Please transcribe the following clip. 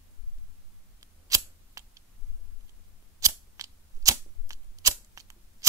(no speech)